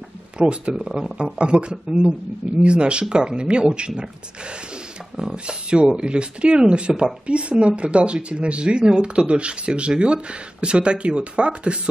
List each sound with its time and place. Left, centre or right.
0.4 s speech: right